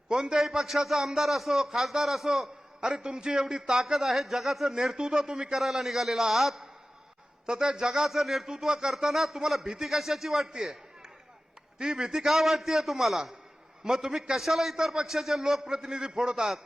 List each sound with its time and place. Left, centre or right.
0.1 s speech: centre
5.6 s speech: centre
7.4 s speech: centre
8.1 s speech: centre
10.5 s a sound: centre
11.8 s speech: centre
12.3 s a man's voice: centre
15.6 s speech: centre